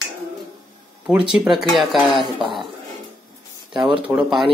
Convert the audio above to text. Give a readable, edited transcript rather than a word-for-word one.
पुढची प्रक्रिया काय आहे पहा. त्यावर थोडं पाणी.